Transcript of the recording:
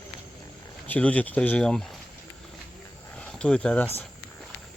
Ci ludzie tutaj żyją tu i teraz.